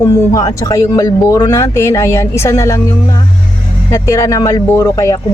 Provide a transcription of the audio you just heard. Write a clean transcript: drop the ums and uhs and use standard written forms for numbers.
Kumuha at saka yung Marlboro natin, ayan, isa na lang yung natira na Marlboro kaya.